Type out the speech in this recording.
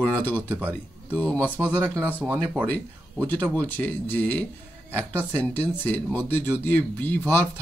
পরিণত করতে পারি। তো মাসমা যারা ক্লাস ওয়ানে পড়ে, ও যেটা বলছে যে একটা সেন্টেন্সের মধ্যে যদি বি ভার্ব।